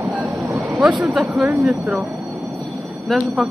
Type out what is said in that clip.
В общем, такое метро. Даже